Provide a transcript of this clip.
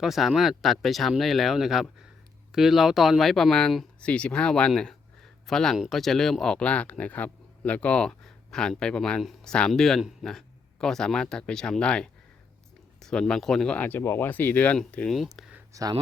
ก็สามารถตัดไปชำได้แล้วนะครับ คือเราตอนไว้ประมาณ 45 วันเนี่ย ฝรั่งก็จะเริ่มออกรากนะครับ แล้วก็ผ่านไปประมาณ 3 เดือนนะก็สามารถตัดไปชำได้ ส่วนบางคนก็อาจจะบอกว่า 4 เดือนถึงสามารถ